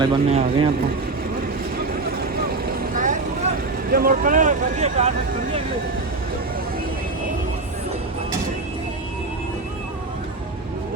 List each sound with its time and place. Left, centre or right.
0.0 s speech: centre
2.9 s vehicle: right
3.9 s speech: right